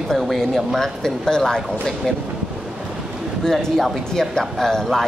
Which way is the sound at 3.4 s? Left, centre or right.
Centre.